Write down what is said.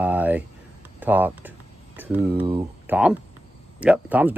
I talked to Tom. Yep, Tom's